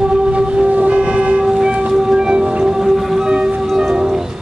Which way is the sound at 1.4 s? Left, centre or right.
Right.